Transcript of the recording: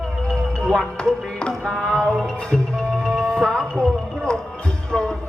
วันพรุ่งนี้เช้า 3 โมงพระองค์โปรด